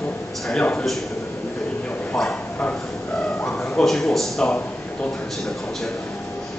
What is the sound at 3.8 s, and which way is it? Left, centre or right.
Speech, centre.